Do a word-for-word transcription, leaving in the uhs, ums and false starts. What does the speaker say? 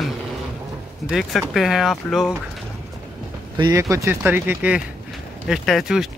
देख सकते हैं आप लोग। तो ये कुछ इस तरीके के स्टैचू।